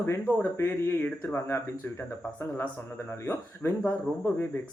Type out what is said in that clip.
வெண்பாவோட பேரையே எடுத்துருவாங்க அப்படின்னு சொல்லிட்டு அந்த பசங்கள்லாம் சொன்னதுனாலையும் வெண்பா ரொம்பவே வெக்ஸ்.